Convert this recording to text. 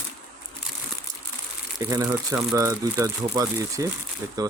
এখানে হচ্ছে আমরা দুইটা ঝোপা দিয়েছি, দেখতে।